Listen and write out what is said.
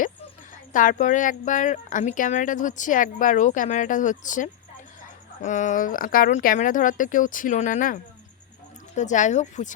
তারপরে একবার আমি ক্যামেরাটা ধরছি, একবার ও ক্যামেরাটা ধরছে, কারণ ক্যামেরা ধরার তো কেউ ছিল না না। তো যাই হোক, ফুচকা।